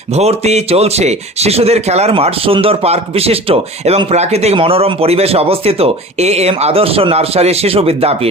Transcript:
ভর্তি চলছে। শিশুদের খেলার মাঠ, সুন্দর পার্ক বিশিষ্ট এবং প্রাকৃতিক মনোরম পরিবেশে অবস্থিত এএম আদর্শ নার্সারি শিশু বিদ্যাপীঠ।